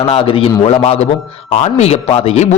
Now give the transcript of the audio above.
சரணாகதியின் மூலமாகவும் ஆன்மீக பாதையை.